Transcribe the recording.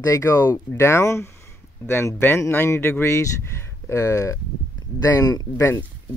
They go down, then bend 90 degrees, then bend.